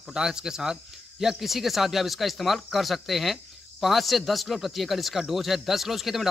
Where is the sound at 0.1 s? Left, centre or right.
Centre.